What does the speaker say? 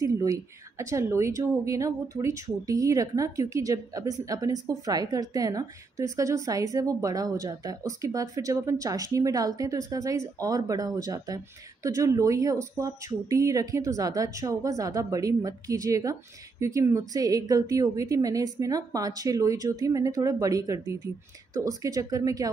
लोई। अच्छा, लोई जो होगी ना वो थोड़ी छोटी ही रखना, क्योंकि जब अब अपन इसको फ्राई करते हैं ना तो इसका जो साइज़ है वो बड़ा हो जाता है। उसके बाद फिर जब अपन चाशनी में डालते हैं तो इसका साइज़ और बड़ा हो जाता है। तो जो लोई है उसको आप छोटी ही रखें तो ज़्यादा अच्छा होगा, ज़्यादा बड़ी मत कीजिएगा, क्योंकि मुझसे एक गलती हो गई थी, मैंने इसमें ना 5-6 लोई जो थी मैंने थोड़ा बड़ी कर दी थी, तो उसके चक्कर में क्या।